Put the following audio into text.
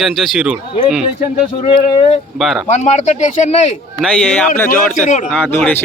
त्यांचं शिरूर. हे स्टेशनचं सुरू आहे रे. मनमाडचं स्टेशन नाही. नाही, हे आपल्या जवळचं. हा, धुळे.